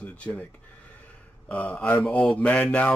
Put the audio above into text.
Hallucinogenic. I'm an old man now.